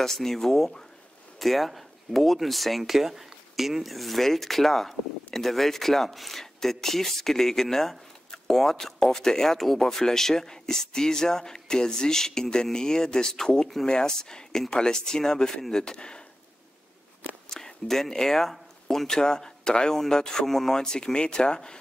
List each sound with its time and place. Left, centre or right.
0.0 s speech: centre
17.5 s speech: centre